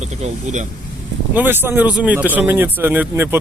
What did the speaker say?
Протокол буде. Ну ви ж самі розумієте, що мені це не